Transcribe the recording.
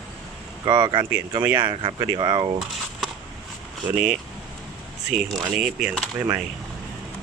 ก็การเปลี่ยนก็ไม่ยากครับ ก็เดี๋ยวเอา ตัวนี้ สี่หัวนี้เปลี่ยนเข้าไปใหม่